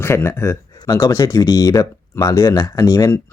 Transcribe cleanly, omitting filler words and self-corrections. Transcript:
แข็งนะเออมันก็ไม่ใช่ทีวีแบบมาเลื่อนนะ อันนี้แม่ง